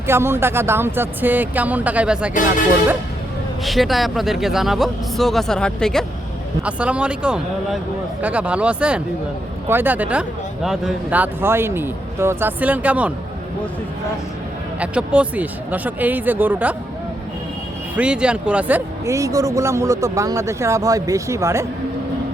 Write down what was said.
কেমন টাকা দাম চাচ্ছে, কেমন টাকায় বেচা কেনা করবে সেটাই আপনাদেরকে জানাবো চৌগাছার হাট থেকে। আসসালামু আলাইকুম কাকা, ভালো আছেন? কয় দাঁত এটা? দাঁত হয়নি। তো চাচ্ছিলেন কেমন? 125। দর্শক, এই যে গরুটা ফ্রিজিয়ান কোরাসের, এই গরুগুলা মূলত বাংলাদেশের আবহাওয়ায় বেশি বাড়ে।